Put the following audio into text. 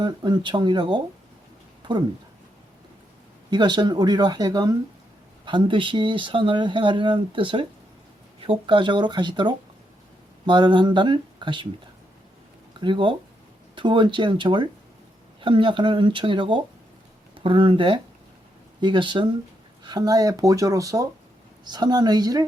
은총이라고 부릅니다. 이것은 우리로 하여금 반드시 선을 행하려는 뜻을 효과적으로 가지도록 마련한다는 것입니다. 그리고 두 번째 은총을 협력하는 은총이라고 부르는데 이것은 하나의 보조로서 선한 의지를